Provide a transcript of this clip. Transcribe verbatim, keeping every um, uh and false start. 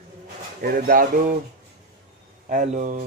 ये दादू, हेलो।